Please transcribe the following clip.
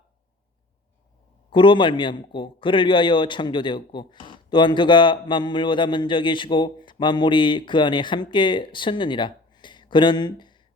그로 말미암고 그를 위하여 창조되었고 또한 그가 만물보다 먼저 계시고 만물이 그 안에 함께 섰느니라. 그는